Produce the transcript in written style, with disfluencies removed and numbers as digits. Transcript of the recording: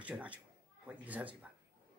Nacho, fue in Zanzibar.